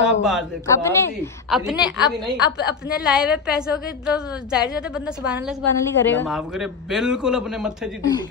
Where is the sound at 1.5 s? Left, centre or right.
Centre.